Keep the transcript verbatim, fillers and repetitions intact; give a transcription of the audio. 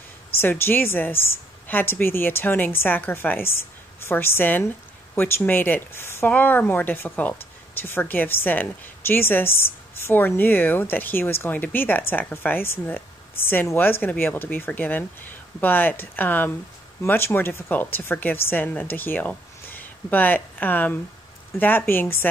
So Jesus had to be the atoning sacrifice for sin, which made it far more difficult to forgive sin. Jesus foreknew that he was going to be that sacrifice and that sin was going to be able to be forgiven, but um, much more difficult to forgive sin than to heal. But um, that being said,